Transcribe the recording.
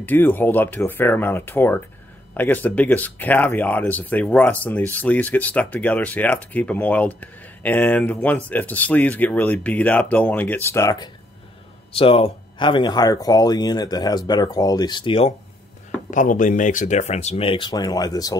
Do hold up to a fair amount of torque. I guess the biggest caveat is if they rust and these sleeves get stuck together, so you have to keep them oiled. And if the sleeves get really beat up, they'll want to get stuck. So having a higher quality unit that has better quality steel probably makes a difference and may explain why this